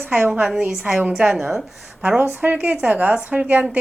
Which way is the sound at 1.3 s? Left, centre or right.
Centre.